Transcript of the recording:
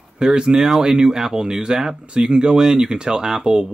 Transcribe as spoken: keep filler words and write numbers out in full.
There is now a new Apple News app, so you can go in, you can tell Apple